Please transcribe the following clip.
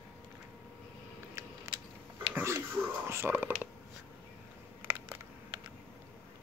Free for all. So.